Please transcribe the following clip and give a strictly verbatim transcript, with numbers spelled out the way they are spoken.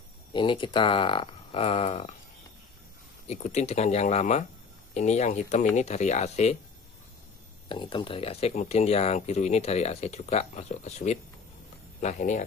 Ini kita uh, ikutin dengan yang lama. Ini yang hitam ini dari A C, yang hitam dari A C, kemudian yang biru ini dari A C juga masuk ke switch. Nah, ini.